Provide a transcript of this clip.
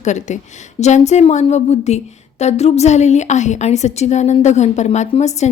करते. ज्यांचे मन व बुद्धी तद्रूप झालेली आहे आणि सच्चिदानंद घन परमात्माच.